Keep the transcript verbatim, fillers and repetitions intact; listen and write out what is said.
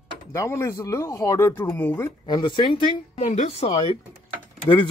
That one is a little harder to remove it. And the same thing on this side, there is